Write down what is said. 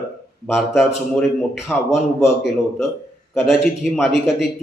भारतासमोर एक मोठं आव्हान उभं केलं होतं. कदाचित ही मालिका ते.